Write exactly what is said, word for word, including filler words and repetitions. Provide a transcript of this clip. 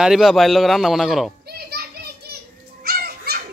আরে বা বাইরের লোক রান্না বান্না করো।